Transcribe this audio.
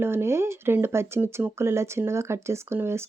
లోనే 2 పచ్చిమిర్చి ముక్కలు ఇలా చిన్నగా కట్ చేసుకుని.